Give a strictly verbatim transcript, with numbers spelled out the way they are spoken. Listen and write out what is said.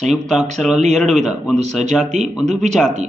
ಸಂಯುಕ್ತಾಕ್ಷರಗಳಲ್ಲಿ ಎರಡು ವಿಧ, ಒಂದು ಸಜಾತಿ, ಒಂದು ವಿಜಾತಿ.